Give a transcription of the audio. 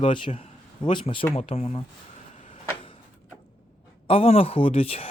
Восьма, сьома там вона. А вона ходить.